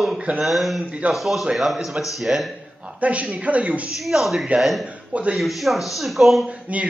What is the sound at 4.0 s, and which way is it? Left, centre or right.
Speech, centre.